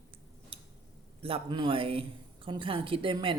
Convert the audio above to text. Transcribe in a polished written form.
หลักหน่วยค่อนข้างคิดได้แม่น